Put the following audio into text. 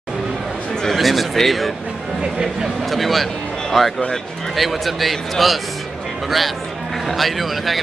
His name is David. Tell me when. All right, go ahead. Hey, what's up, Dave? It's Buzz McGrath. How you doing? I'm hanging